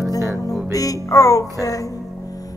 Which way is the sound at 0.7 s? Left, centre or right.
Left.